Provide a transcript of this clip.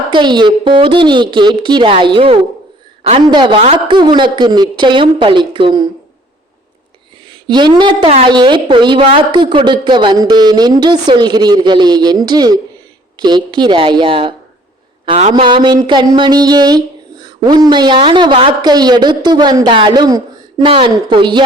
வாக்கை எப்போது நீ கேட்கிறாயோ அந்த வாக்கு உனக்கு நிச்சயம் பலிக்கும். என்ன தாயே பொய் வாக்கு கொடுக்க வந்தேன் என்று சொல்கிறீர்களே என்று கேட்கிறாயா? ஆமாம் என் கண்மணியே, உண்மையான வாக்கை எடுத்து வந்தாலும் நான் பொய்யா.